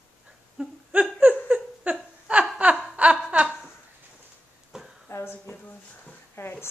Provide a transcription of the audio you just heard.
That was a good one. Alright.